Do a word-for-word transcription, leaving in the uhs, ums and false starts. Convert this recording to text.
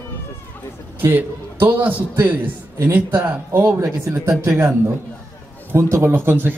Que todas ustedes en esta obra que se le está entregando, junto con los consejeros,